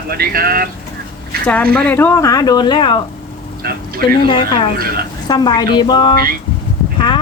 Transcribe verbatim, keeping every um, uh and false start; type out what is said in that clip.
สวัสดีครับ อาจารย์บ่ได้โทรหาโดนแล้ว ครับ เป็นยังไงค่ะ สำบายดีบ่ คะ